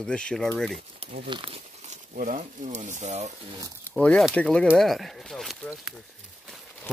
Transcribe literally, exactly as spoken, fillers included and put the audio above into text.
This shit already. Well, but what I'm oohing about is... Well, yeah, take a look at that. Look how fresh this is.